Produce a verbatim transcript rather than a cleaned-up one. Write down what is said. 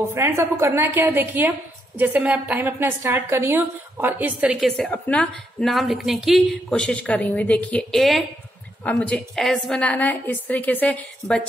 Friends, आपको करना क्या है, देखिए जैसे मैं अब टाइम अपना स्टार्ट कर रही हूँ और इस तरीके से अपना नाम लिखने की कोशिश कर रही हूँ। देखिए ए और मुझे एस बनाना है इस तरीके से। बच्चे।